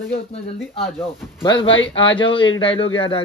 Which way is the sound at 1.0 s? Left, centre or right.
Left.